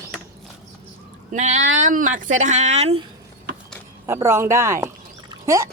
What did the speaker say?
น้ำหมักเศษอาหาร รับรองได้ เฮ้